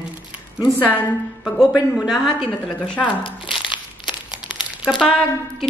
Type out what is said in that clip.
Minsan, pag open mo, nahati na talaga siya. Kapag